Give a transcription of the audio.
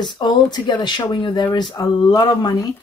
It's all together showing you there is a lot of money.